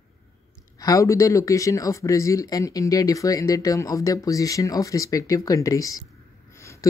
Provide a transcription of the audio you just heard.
How do the location of Brazil and India differ in the term of the position of respective countries? तो